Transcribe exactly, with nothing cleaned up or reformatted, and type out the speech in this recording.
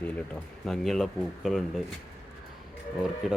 കേട്ടോ. ഭംഗിയുള്ള പൂക്കളുണ്ട്. ഓർക്കിഡ്.